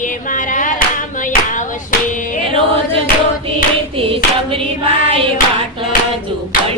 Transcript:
મારા રામ આવશે. રોજ જોતી હતી શબરીબાઈ વાટ.